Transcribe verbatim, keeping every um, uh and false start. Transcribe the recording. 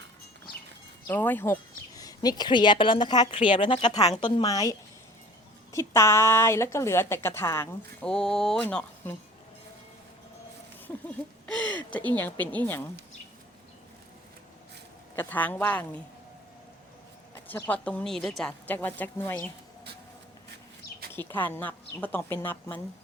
โอ้ยหก นี่เคลียร์ไปแล้วนะคะ เคลียร์แล้วนะกระถางต้นไม้ ที่ตายแล้วก็เหลือแต่กระถาง โอ้ยเนาะนี่ จะอีหยังเป็นอีหยัง กระถางว่างนี่ เฉพาะตรงนี้เด้อจ้ะจักว่าจักหน่วย ขี้คร้านนับบ่ต้องไปนับมัน